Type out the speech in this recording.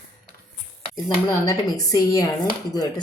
ഇത് നമ്മൾ നന്നായിട്ട് മിക്സ് ചെയ്യുകയാണ് ഇതുമായിട്ട്.